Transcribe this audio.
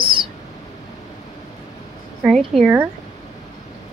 Right here.